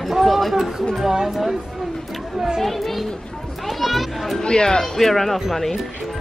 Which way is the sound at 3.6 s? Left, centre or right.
Centre.